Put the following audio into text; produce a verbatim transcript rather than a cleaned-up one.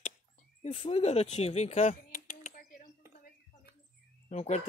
Que foi, garotinho? Vem cá. Tem aqui um quarteirão tudo da mesma família. É um quarto.